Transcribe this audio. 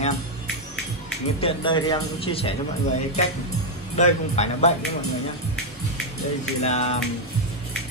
Em. Nhưng tiện đây thì em cũng chia sẻ cho mọi người cách, đây không phải là bệnh nhé mọi người nhé, đây chỉ là.